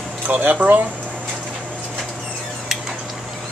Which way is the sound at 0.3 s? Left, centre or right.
Right.